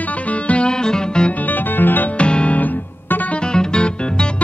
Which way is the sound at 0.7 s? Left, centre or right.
Centre.